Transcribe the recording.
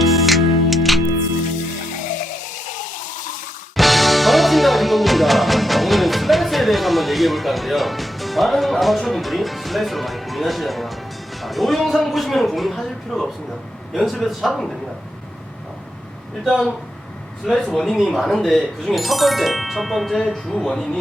반갑습니다. 김범수입니다. 오늘은 슬라이스에 대해서 한번 얘기해 볼까 하는데요. 많은 아마추어분들이 슬라이스로 많이 고민하시잖아요. 요 영상 보시면 고민하실 필요가 없습니다. 연습해서 잡으면 됩니다. 일단 슬라이스 원인이 많은데 그 중에 첫 번째 주 원인이